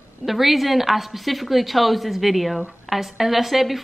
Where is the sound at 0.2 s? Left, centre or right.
Centre.